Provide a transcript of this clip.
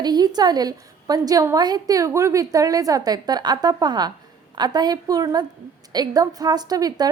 तरीही चालेल, पण जेव्हा हे तिळगुळ वितळले जात आहेत तर आता पहा, आता हे पूर्ण एकदम फास्ट.